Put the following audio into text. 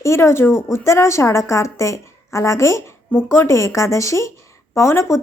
ఈరోజు ఉత్తరాషాఢ కార్తె, అలాగే ముక్కోటి ఏకాదశి, పౌనపుత్య.